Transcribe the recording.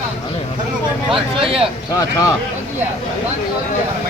501. 6 6. 11, 511.